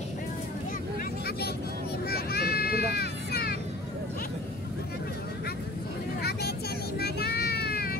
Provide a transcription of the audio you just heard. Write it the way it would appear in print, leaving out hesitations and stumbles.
ABC 5 dasar. ABC 5 dasar.